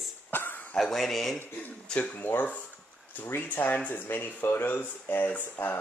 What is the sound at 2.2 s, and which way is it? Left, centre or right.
Speech, left.